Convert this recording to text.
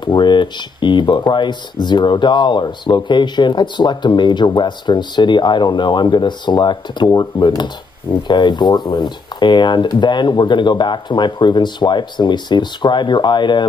Rich ebook. Price, $0. Location, I'd select a major Western city. I don't know. I'm going to select Dortmund. Okay, Dortmund. And then we're going to go back to my proven swipes and we see describe your item.